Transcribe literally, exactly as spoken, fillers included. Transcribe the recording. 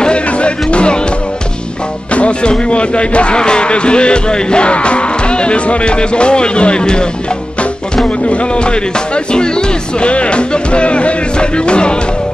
Haters everywhere. Also, we want to thank this honey in this red right here, and this honey in this orange right here for coming through. Hello, ladies. Hey, sweet Lisa. Yeah. The player haters everywhere.